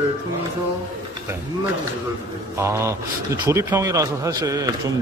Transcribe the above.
통해서 네. 높낮이 조절도 되고. 아, 근데 조립형이라서 사실 좀.